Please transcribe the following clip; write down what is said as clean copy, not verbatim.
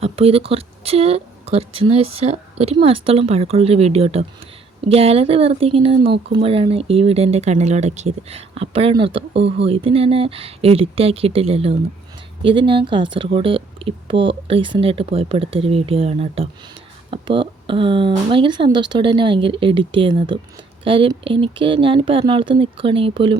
അപ്പോൾ ഇത് കുറച്ചെന്ന് വെച്ചാൽ ഒരു മാസത്തോളം പഴക്കമുള്ളൊരു വീഡിയോ കേട്ടോ. ഗാലറി വെറുതെ ഇങ്ങനെ നോക്കുമ്പോഴാണ് ഈ വീഡിയോ എന്റെ കണ്ണിലുടക്കിയത്. അപ്പോഴാണ് ഓർത്തത്, ഓഹോ ഇത് ഞാൻ എഡിറ്റ് ആക്കിയിട്ടില്ലല്ലോ എന്ന്. ഇത് ഞാൻ കാസർഗോഡ് ഇപ്പോൾ റീസെന്റായിട്ട് പോയപ്പോൾ എടുത്തൊരു വീഡിയോ ആണ് കേട്ടോ. അപ്പോൾ ഭയങ്കര സന്തോഷത്തോടെ തന്നെ ഭയങ്കര എഡിറ്റ് ചെയ്യുന്നത്. കാര്യം ഞാനിപ്പോൾ എറണാകുളത്ത് നിൽക്കുകയാണെങ്കിൽ പോലും.